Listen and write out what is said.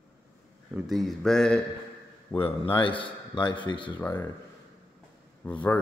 With these bad, well, nice light fixtures right here. Reverse.